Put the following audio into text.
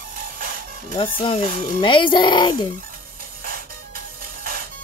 That song is amazing.